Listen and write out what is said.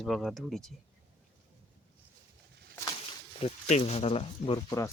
बघा दोडीची, प्रत्येक झाडाला भरपूर.